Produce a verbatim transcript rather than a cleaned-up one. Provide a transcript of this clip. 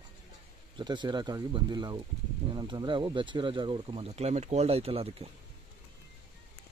ಜೊತೆ ಸೇರೋಕ್ಕಾಗಿ ಬಂದಿಲ್ಲ ಅವು. ಏನಂತಂದರೆ ಅವು ಬೆಚ್ಚಗಿರೋ ಜಾಗ ಹುಡ್ಕೊಂಬಂದವು, ಕ್ಲೈಮೇಟ್ ಕೋಲ್ಡ್ ಆಯ್ತಲ್ಲ ಅದಕ್ಕೆ.